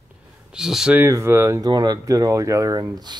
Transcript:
Just to save, you don't want to get it all together and it's